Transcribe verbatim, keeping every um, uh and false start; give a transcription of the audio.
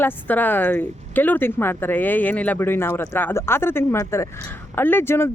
Class ಥರ ಕೆಲವ್ರು think ಮಾಡ್ತಾರೆ, ಏ ಏನಿಲ್ಲ ಬಿಡು ಇನ್ನು ಅವ್ರ ಹತ್ರ, ಅದು ಆ ಥರ ಥಿಂಕ್ ಮಾಡ್ತಾರೆ. ಹಳ್ಳಿ ಜೀವನದ.